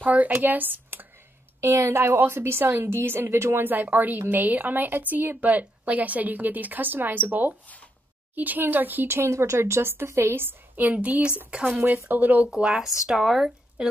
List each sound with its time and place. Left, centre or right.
0.0 s speech: right
1.6 s a woman's voice: right
3.6 s a woman's voice: right
9.0 s speech: right
9.3 s a woman's voice: right
10.8 s a woman's voice: right
12.4 s speech: centre